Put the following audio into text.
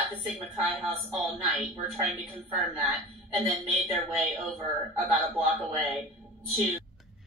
The Sigma Chi house all night. We're trying to confirm that, and then made their way over about a block away to.